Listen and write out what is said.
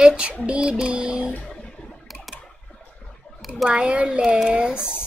HDD wireless.